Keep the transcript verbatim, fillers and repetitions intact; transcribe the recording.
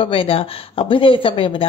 సమయమైన అభ్యుదయ సమయమున.